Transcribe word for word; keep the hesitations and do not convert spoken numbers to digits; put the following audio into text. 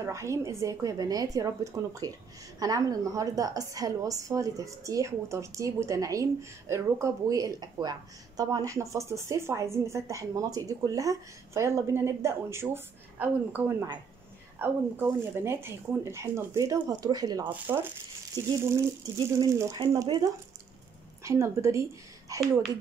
الرحيم. ازيكم يا بنات؟ يا رب تكونوا بخير. هنعمل النهارده أسهل وصفه لتفتيح وترطيب وتنعيم الركب والاكواع. طبعا إحنا في فصل الصيف وعايزين نفتح المناطق دي كلها، فيلا بينا نبدا ونشوف أول مكون معانا. أول مكون يا بنات هيكون الحنة البيضاء، وهتروحي للعطار تجيبوا من تجيبي منه حنة بيضاء. الحنة البيضاء دي حلوة جدا.